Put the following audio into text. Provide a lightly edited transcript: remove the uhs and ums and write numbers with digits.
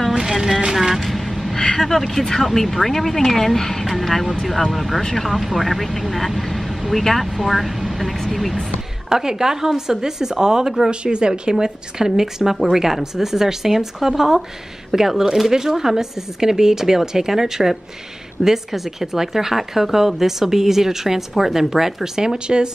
And then have all the kids help me bring everything in, and then I will do a little grocery haul for everything that we got for the next few weeks. Okay, got home. So this is all the groceries that we came with. Just kind of mixed them up where we got them. So this is our Sam's Club haul. We got a little individual hummus. This is going to be to be able to take on our trip. This, because the kids like their hot cocoa. This will be easier to transport than bread for sandwiches.